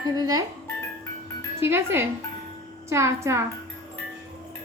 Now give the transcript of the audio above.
খেতে যাই, ঠিক আছে? চা চা।